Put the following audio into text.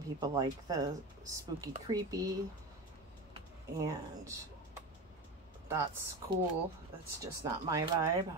People like the spooky creepy, and that's cool. That's just not my vibe.